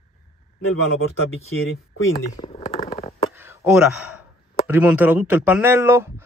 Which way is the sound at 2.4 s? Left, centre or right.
Centre.